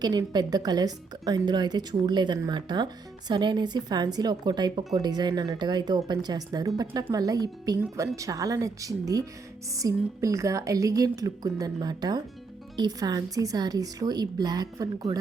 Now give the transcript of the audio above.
నేను పెద్ద కలర్స్ ఇందులో అయితే చూడలేదన్నమాట. సరే అనేసి ఫ్యాన్సీలో ఒక్కో టైప్ ఒక్కో డిజైన్ అన్నట్టుగా అయితే ఓపెన్ చేస్తున్నారు. బట్ నాకు మళ్ళీ ఈ పింక్ వన్ చాలా నచ్చింది. సింపుల్గా ఎలిగెంట్ లుక్ ఉందన్నమాట. ఈ ఫ్యాన్సీ శారీస్లో ఈ బ్లాక్ వన్ కూడా.